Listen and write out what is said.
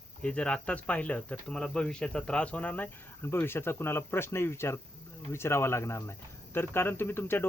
हे जर आत्ताच पाहिलं तर तुम्हाला भविष्याचा त्रास होणार नाही आणि भविष्याचा कुणाला प्रश्नही विचारावा लागणार नाही. तर कारण तुम्ही तुमच्या.